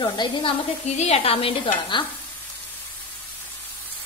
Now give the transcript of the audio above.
ഇനി നമുക്ക് കിഴി കെട്ടാൻ വേണ്ടി തുടങ്ങാം.